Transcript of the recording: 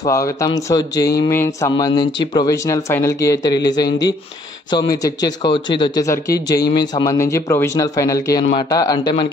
స్వాగతం. So JEE main సంబంధించి provisional final key అయితే రిలీజ్ అయింది. సో మీరు చెక్ చేసుకోవచ్చు. ఇది వచ్చేసరికి జేఈఈ మెయిన్ సంబంధించి provisional final key అనమాట. అంటే మనకి.